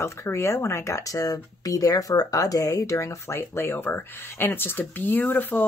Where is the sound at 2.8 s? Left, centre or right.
Left.